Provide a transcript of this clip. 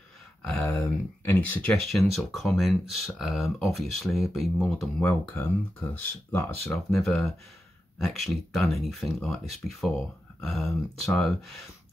Any suggestions or comments, obviously, would be more than welcome, because like I said, I've never actually done anything like this before. So